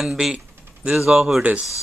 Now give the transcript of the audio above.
This is how it is.